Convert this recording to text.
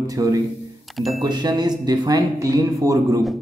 Theory. The question is define Kleene 4 group.